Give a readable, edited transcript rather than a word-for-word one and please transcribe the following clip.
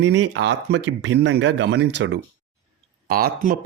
ఆత్మకి భిన్నంగా గమనించడు. ఆత్మ.